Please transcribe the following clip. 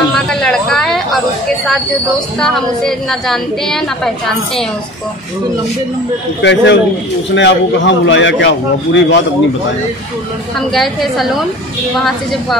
मामा का लड़का है और उसके साथ जो दोस्त था हम उसे ना जानते हैं ना पहचानते हैं उसको। कैसे उसने आपको कहाँ बुलाया, क्या हुआ, पूरी बात अपनी बताएं। हम गए थे सलून, वहाँ से जब।